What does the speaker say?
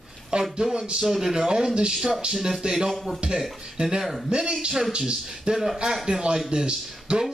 are doing so to their own destruction if they don't repent. And there are many churches that are acting like this. Go